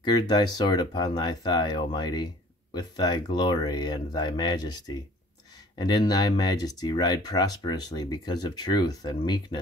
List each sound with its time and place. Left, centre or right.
0.0 s speech: centre